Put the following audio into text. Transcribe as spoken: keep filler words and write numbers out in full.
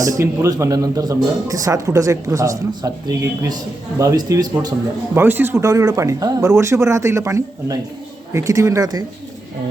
साडेतीन पुरुष म्हणल्यानंतर समजा ते सात फुटाचा एक पुरुष असतो ना? सात त्रिक एकवीस, बावीस तेवीस फूट समजा. बावीस तीस फुटावर एवढं पाणी. बरं, वर्षभर राहतं इला पाणी? नाही. हे किती वेळ राहते?